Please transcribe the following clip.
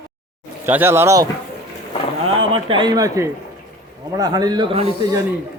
চাচা লড়াও। না, আমার টাইম আছে, আমরা হাঁড়ির লোক হাঁড়িতে জানি।